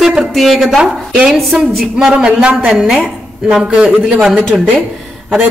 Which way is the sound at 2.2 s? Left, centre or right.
Right.